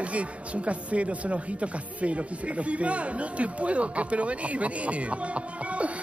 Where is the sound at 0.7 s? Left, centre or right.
Right.